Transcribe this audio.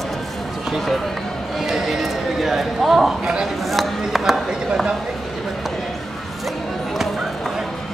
That's what she said. Okay, Venus, here we go. Oh.